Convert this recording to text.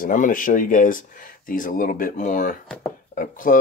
And I'm going to show you guys these a little bit more up close.